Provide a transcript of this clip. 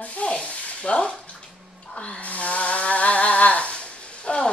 Okay, well, oh.